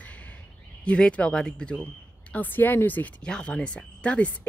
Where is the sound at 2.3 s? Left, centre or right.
Left.